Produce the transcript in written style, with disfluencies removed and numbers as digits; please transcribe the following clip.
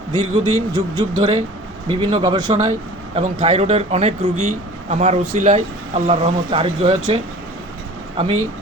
দীর্ঘদিন যুগ যুগ ধরে বিভিন্ন গবেষণায় এবং থাইরয়েডের অনেক রুগী আমার ওসিলায় আল্লাহর রহমতে আরোগ্য হয়েছে। আমি।